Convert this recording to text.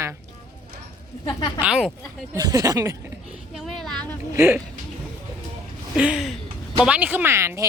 เอ้า ยังไม่ได้ล้างนะพี่ บอกว่านี่คือหมานแท้